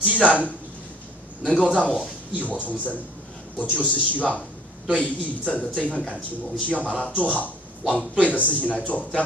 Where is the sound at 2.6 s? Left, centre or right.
Left.